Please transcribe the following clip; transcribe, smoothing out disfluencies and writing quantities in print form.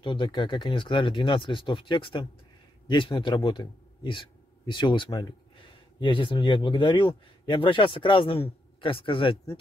То, как они сказали, 12 листов текста, 10 минут работы. И веселый смайлик. Я, естественно, людей отблагодарил. Я обращался к разным, как сказать, не